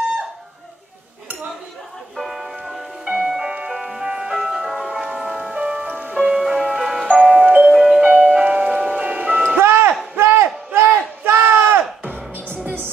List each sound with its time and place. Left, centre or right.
2.1 s music: centre
4.3 s ice cream truck: centre
5.0 s music: right
6.3 s music: centre
7.2 s music: right
7.7 s music: centre
8.0 s music: right
9.6 s a sound: right
12.6 s music: right